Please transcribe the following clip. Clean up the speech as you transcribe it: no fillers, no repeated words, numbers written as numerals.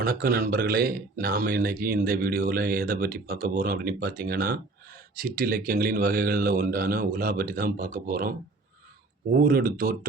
வணக்கம் நண்பர்களே, நாம் இன்றைக்கி இந்த வீடியோவில் எதை பற்றி பார்க்க போகிறோம் அப்படின்னு பார்த்தீங்கன்னா, சிற்றிலக்கியங்களின் வகைகளில் ஒன்றான உலா பற்றி தான் பார்க்க போகிறோம். ஊரடு தோற்றம்.